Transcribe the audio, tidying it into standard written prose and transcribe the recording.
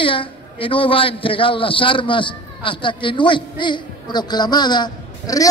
Que no va a entregar las armas hasta que no esté proclamada.